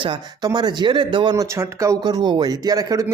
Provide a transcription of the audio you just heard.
તમારે જ્યારે દવાનો છંટકાવ કરવો હોય ત્યારે ખેડૂત.